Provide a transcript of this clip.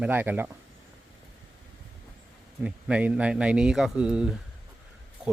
ไม่ได้กันแล้ว นี่ในนี้ก็คือ